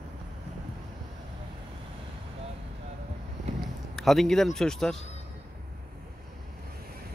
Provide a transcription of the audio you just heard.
Hadi gidelim çocuklar.